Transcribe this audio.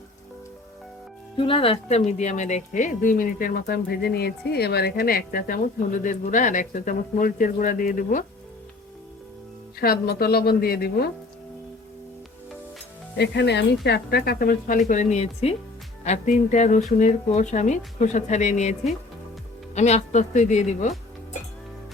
চুলার আঁচটা মিডিয়ামে রেখে 2 মিনিটের মতো আমি ভেজে নিয়েছি। এবার এখানে 1 চা চামচ হলুদের গুঁড়া আর 1 চা চামচ মরিচের গুঁড়া দিয়ে দিব। স্বাদ মতো লবণ দিয়ে দিব। এখানে আমি 4টা কাঁচামরিচ ফালি করে নিয়েছি আর 3টা রসুনের কোষ আমি খোসা ছাড়িয়ে নিয়েছি। আমি আস্তে আস্তে দিয়ে দিব।